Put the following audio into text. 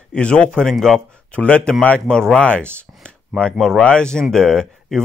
is opening up to let the magma rise. Magma rise in there.